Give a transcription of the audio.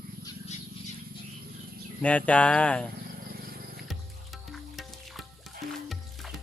เนี่ยจ้า